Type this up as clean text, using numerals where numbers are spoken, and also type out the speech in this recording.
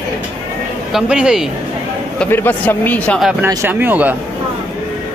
Company से ही? तो फिर बस शम्मी अपना शामी होगा।